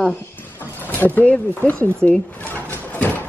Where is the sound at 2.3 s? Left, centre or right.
Left.